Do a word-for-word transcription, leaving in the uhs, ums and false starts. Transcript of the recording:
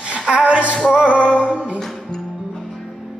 Out its warning.